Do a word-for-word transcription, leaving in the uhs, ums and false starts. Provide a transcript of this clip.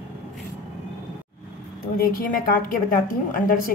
तो देखिए मैं काट के बताती हूँ अंदर से।